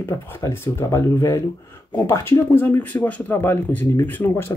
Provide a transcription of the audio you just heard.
Para fortalecer o trabalho do velho. Compartilha com os amigos se gosta do trabalho, com os inimigos se não gosta.